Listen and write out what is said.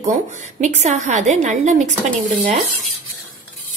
Mix ஆகாது. நல்லா mix பண்ணி விடுங்க.